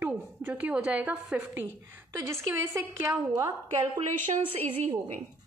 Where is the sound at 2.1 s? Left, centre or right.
Right.